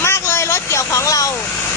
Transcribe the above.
มากเลยรถเกี่ยวของเรา